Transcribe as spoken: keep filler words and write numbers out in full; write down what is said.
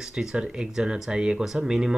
Teacher एकजना चाहिएको छ। मिनिमम।